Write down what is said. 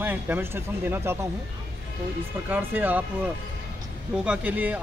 मैं डेमोन्स्ट्रेशन देना चाहता हूँ। तो इस प्रकार से आप योगा के लिए।